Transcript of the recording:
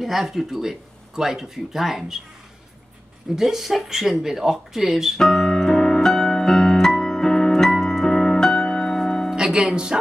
You have to do it quite a few times. This section with octaves, again, some